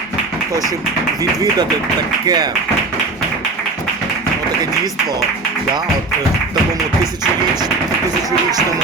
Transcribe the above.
То, щоб відвідати таке дійство, да, от, в такому тисячорічному.